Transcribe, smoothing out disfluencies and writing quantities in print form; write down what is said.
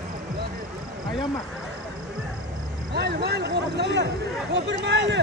Aylanma. Mayli, mayli, G'ofur, G'ofur mayli.